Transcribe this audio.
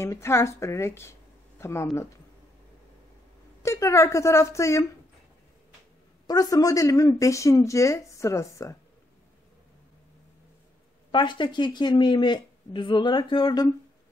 Ters örerek tamamladım. Tekrar arka taraftayım. Burası modelimin 5. sırası. Baştaki iki ilmeğimi düz olarak ördüm.